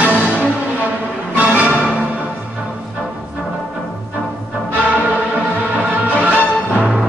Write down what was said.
(no speech)